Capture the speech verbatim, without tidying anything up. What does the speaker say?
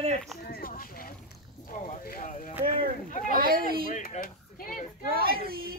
Minutes. Karen. Riley. Kids, go. Riley.